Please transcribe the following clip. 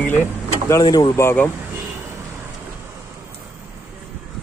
ഇതാണ് ഇതിന്റെ ഉൾഭാഗം.